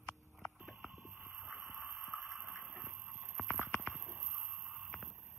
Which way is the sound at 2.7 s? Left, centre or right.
Right.